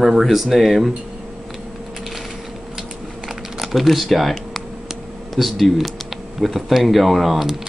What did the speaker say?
Remember his name. But this guy, this dude with the thing going on.